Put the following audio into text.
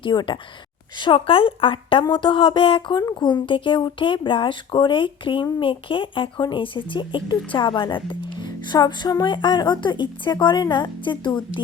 ভিডিওটা। সকাল 8টা মতো হবে এখন। ঘুম থেকে উঠে ব্রাশ করে ক্রিম মেখে এখন এসেছি একটু চা বানাতে। সব সময় আর অত ইচ্ছে করে না যে দুধ দিয়ে।